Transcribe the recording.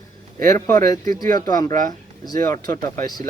এরপরে তৃতীয়ত আমরা যে অর্থটা পাইছিলাম।